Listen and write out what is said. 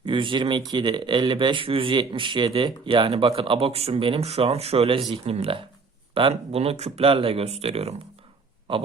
122 idi, 55, 177. Yani bakın abaküsüm benim şu an şöyle zihnimde. Ben bunu küplerle gösteriyorum.